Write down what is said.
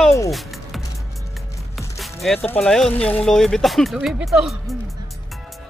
Wow! Ito pala yun, yung Louis Vuitton. Louis Vuitton.